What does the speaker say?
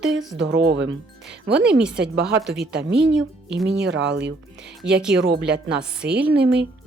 Здоровим. Вони містять багато вітамінів і мінералів, які роблять нас сильними.